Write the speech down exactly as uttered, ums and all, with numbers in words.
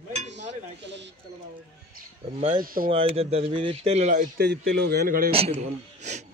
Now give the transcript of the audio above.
मैं तुम आए थे दस बीस इतने लड़ा इतने जितने लोग हैं खड़े उतने।